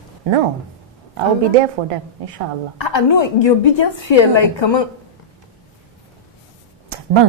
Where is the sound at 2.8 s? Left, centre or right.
Left.